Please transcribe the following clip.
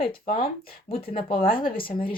Вам бути наполегливішими.